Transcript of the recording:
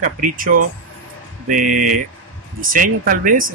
Capricho de diseño tal vez.